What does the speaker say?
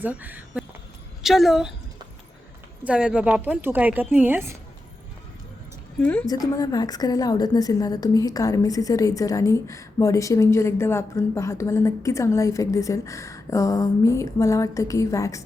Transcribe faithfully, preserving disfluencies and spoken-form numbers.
चलो, जाऊयात बाबा आपण. तू काय ऐकत नाही आहेस. जर तुम्हाला वॅक्स करायला आवडत नसेल ना, तर तुम्ही हे कार्मेसीचं रेझर आणि body shaving gel एकदा वापरून पहा, तुम्हाला नक्की चांगला इफेक्ट दिसेल. मी मला वाटतं की वॅक्स.